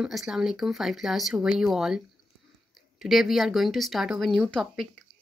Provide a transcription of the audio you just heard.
Assalamu alaikum 5 class, how are you all? Today we are going to start our new topic.